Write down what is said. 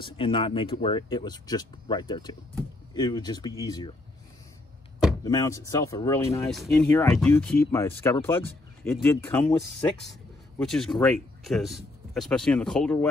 And not make it where it was just right there too. It would just be easier. The mounts itself are really nice. In here, I do keep my scupper plugs. It did come with 6, which is great because especially in the colder weather,